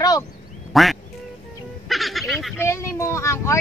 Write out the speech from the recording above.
Barog. I-spell nimo ang.